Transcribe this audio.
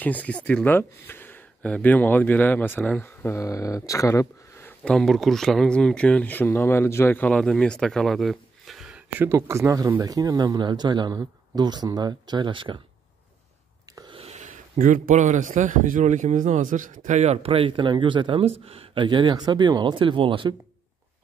Kinski stilda bemalol bera masalan chiqarib tambur qurishlaringiz mumkin. Shundan hali joy qoladi, место qoladi. Shu 9 oxiridagi namunali joylarni to'g'risida joylashgan. Ko'rib boraverasizlar, videorolikimizni hozir tayyor proyektini ham ko'rsatamiz. Agar yoqsa bemalol telefonlashib.